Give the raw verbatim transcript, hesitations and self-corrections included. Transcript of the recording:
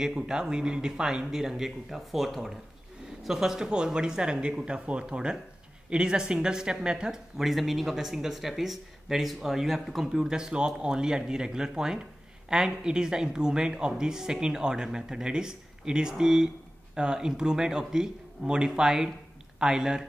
Runge-Kutta, we will define the Runge-Kutta fourth order. So first of all, what is the Runge-Kutta fourth order? It is a single step method. What is the meaning of the single step is that is uh, you have to compute the slope only at the regular point, and it is the improvement of the second order method. That is, it is the uh, improvement of the modified Euler.